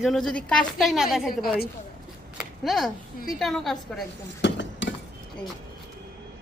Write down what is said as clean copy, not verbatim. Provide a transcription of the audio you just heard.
জন্য যদি কাজটাই না দেখাইতে পারি না, পিটানো কাজ করে একদম। এই।